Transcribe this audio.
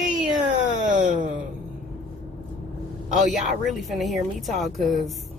Damn. Oh, y'all really finna hear me talk, cause